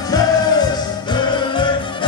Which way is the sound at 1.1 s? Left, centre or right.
Centre.